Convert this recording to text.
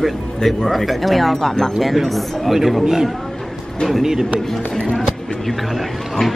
They were And we all got muffins. We don't need a big muffin. But you gotta.